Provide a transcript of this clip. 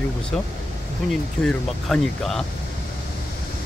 가지고서 군인 교회를 막 가니까.